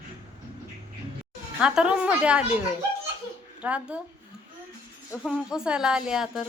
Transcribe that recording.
आता रूम मध्ये आली होय राधू, रूम पुसायला आली आता.